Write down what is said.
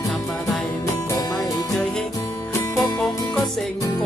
ทำอะไรก็ไม่เคยเฮง พวกผมก็เซ็ง